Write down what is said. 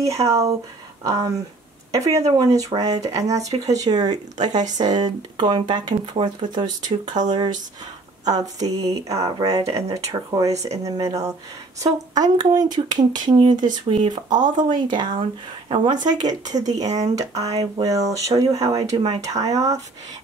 How every other one is red, and that's because you're, like I said, going back and forth with those two colors of the red and the turquoise in the middle. So I'm going to continue this weave all the way down, and once I get to the end, I will show you how I do my tie off.